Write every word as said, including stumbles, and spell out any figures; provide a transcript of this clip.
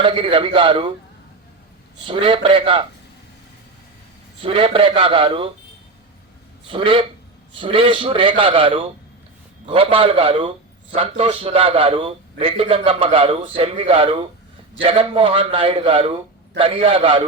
భువనగిరి రవి గారు, సురేప్రేఖ సురేప్రేఖ గారు, సురే సురేషు రేఖ గారు, గోపాల్ గారు, సంతోష్ సుధా గారు, రెడ్డి గంగమ్మ గారు, సెల్వి గారు, జగన్మోహన్ నాయుడు గారు, తనియా గారు.